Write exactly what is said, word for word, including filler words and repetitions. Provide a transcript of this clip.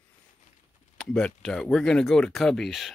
But uh, we're gonna go to Cubby's.